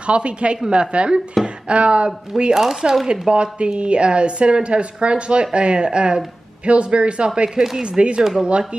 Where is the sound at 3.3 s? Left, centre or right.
Right.